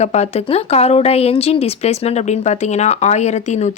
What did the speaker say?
பார்த்துக்குங்க. காரோட engine displacement அப்படின்னு பார்த்தீங்கன்னா 1100.